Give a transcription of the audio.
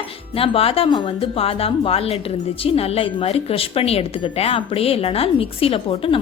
நான் பாதாமை வந்து பாதாம் வால்நட் இருந்துச்சு, நல்லா இது மாதிரி க்ரஷ் பண்ணி எடுத்துக்கிட்டேன். அப்படியே இல்லைனா மிக்சியில் போட்டு நம்ம